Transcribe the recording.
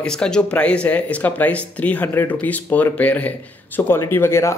इसका जो प्राइस है, इसका प्राइस 300 रुपीज़ पर पेयर है। सो क्वालिटी वगैरह।